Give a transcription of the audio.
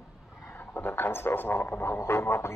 Und dann kannst du auch noch einen Römerbrief.